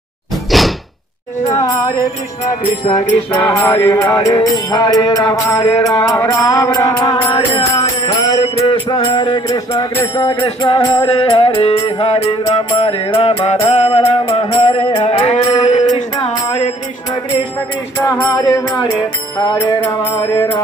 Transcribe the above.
Hare Krishna, Krishna Krishna, Hare Hare, Hare Ram, Hare Ram, Ram Ram, Hare Hare. Hare Krishna, Hare Krishna, Krishna Krishna, Hare Hare, Hare Ram, Hare Rama, Rama Rama, Hare Hare. Hare Krishna, Hare Krishna, Krishna Krishna, Hare Hare, Hare Ram, Hare Ram.